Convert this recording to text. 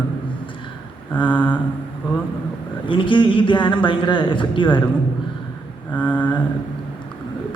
അപ്പോൾ എനിക്ക് ഈ ധ്യാനം ഭയങ്കര എഫക്റ്റീവായിരുന്നു.